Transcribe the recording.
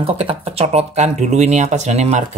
Kok kita pecototkan dulu ini apa sebenarnya.